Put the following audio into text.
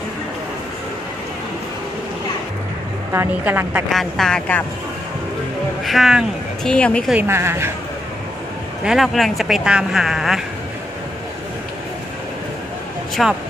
ตอนนี้กำลังตะการตากับ ห้างที่ยังไม่เคยมา และเรากำลังจะไปตามหา ช็อป